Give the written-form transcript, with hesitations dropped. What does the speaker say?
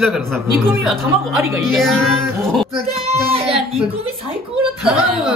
だからさ、煮込みは卵ありがいいらしいよ。いや、煮込み最高だった。卵が。